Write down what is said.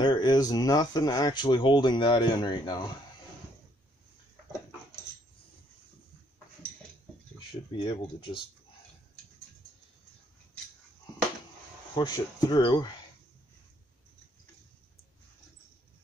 There is nothing actually holding that in right now. You should be able to just push it through.